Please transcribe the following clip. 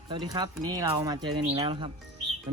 สวัสดีครับวันนี้เรามาเจอกันอีกแล้วนะครับ